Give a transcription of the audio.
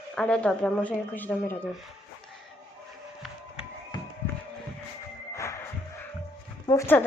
Ale dobra, może jakoś damy radę. Mów co.